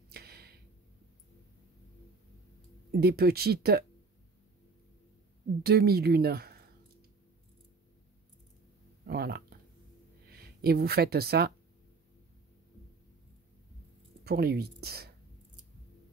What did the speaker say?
Des petites demi-lunes. Voilà. Et vous faites ça pour les 8.